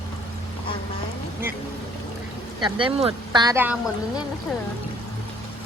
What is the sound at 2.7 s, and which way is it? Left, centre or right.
Speech, centre.